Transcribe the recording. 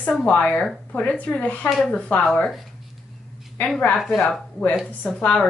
Some wire, put it through the head of the flower, and wrap it up with some flower